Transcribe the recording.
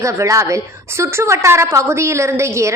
விழாவில் சுற்றுவட்டார பகுதியிலிருந்து.